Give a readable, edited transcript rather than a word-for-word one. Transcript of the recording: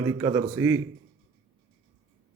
دی قدر سی۔